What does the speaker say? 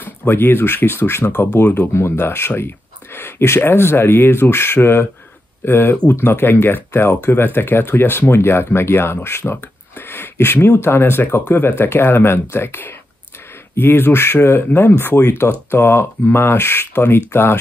vagy Jézus Krisztusnak a boldog mondásai. És ezzel Jézus útnak engedte a követeket, hogy ezt mondják meg Jánosnak. És miután ezek a követek elmentek, Jézus nem folytatta más tanítás.